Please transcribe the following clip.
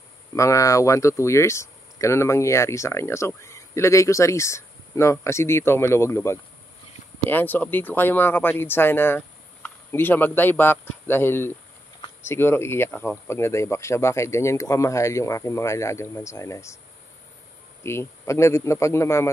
Mga 1 to 2 years, ganun na mangyayari sa kanya. So, nilagay ko sa risk, no? Kasi dito, maluwag-luwag. Ayan, so update ko kayo mga kapatid. Sana hindi siya mag-die back dahil siguro iiyak ako pag na-die back siya. Bakit? Ganyan ko kamahal yung aking mga alagang mansanas. Okay? Pag namamatay,